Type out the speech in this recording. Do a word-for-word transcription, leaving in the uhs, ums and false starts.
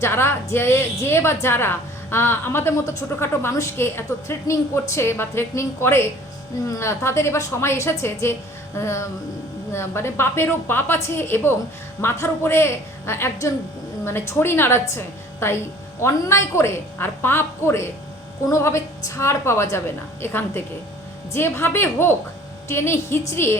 যারা যে যে বা যারা আমাদের মতো ছোটোখাটো মানুষকে এত থ্রেটনিং করছে বা থ্রেটনিং করে, তাদের এবার সময় এসেছে যে মানে বাপেরও বাপ আছে এবং মাথার উপরে একজন মানে ছড়ি নাড়াচ্ছে। তাই অন্যায় করে আর পাপ করে কোনোভাবে ছাড় পাওয়া যাবে না। এখান থেকে যেভাবে হোক টেনে হিচড়িয়ে।